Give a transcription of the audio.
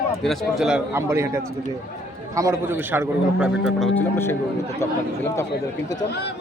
দিনাজপুর জেলার আমবাড়িহাটে আজকে যে খামার উপযোগী সার গরুগুলো প্রায় বিক্রয় করা হচ্ছিল, আমরা সেই গরুগুলো তথ্য আপনাদের দিলাম। তো আপনারা যারা কিনতে চান।